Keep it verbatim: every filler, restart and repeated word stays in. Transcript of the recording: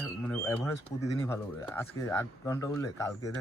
মানে এভারেজ প্রতিদিনই ভালো ওড়ে। আজকে আট ঘন্টা উড়লে কালকে।